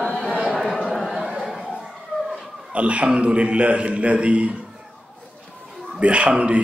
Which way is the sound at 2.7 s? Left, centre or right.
Right.